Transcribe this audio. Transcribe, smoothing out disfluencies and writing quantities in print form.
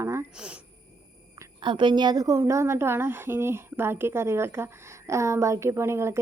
അപ്പോൾ ഇനി അത് കൊണ്ടുവന്നിട്ട് വേണം ഇനി ബാക്കി കറികളൊക്കെ ബാക്കി പണികളൊക്കെ.